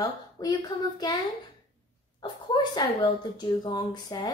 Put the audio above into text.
Will you come again?" "Of course I will," the dugong said.